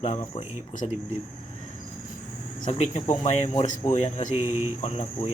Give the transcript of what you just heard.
Lamang po, po sa dibdib. Saglit nyo pong may memorize po yan kasi kon lang po yan.